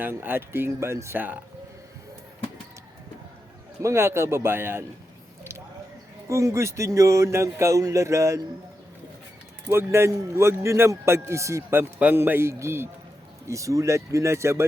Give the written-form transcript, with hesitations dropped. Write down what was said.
Ng ating bansa. Mga kababayan, kung gusto nyo ng kaunlaran, wag nyo nang pag-isipan pang maigi. Isulat nyo na sa